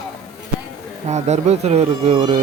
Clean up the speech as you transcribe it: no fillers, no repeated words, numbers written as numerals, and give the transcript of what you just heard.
நான் தர்பேஸ்வரருக்கு ஒரு